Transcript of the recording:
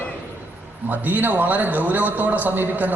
Medina വളരെ ഗൗരവത്തോടെ സമീപിക്കേണ്ട.